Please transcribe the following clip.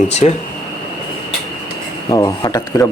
ও হঠাৎ করে।